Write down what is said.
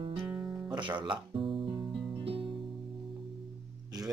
نرجعو la.